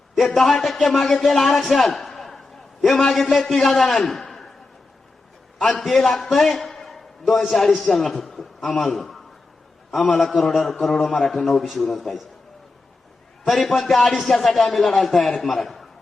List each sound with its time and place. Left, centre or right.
0.2 s a man's voice: centre
5.5 s a man's voice: centre
13.5 s a man's voice: centre